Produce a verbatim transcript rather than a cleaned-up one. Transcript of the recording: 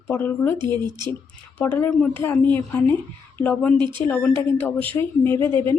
পটলগুলো দিয়ে দিচ্ছি। পটলের মধ্যে আমি এখানে লবণ দিচ্ছি। লবণটা কিন্তু অবশ্যই মেপে দেবেন।